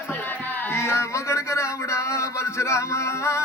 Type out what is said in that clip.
ఈ ఒకడికి రాముడా పరశురామా.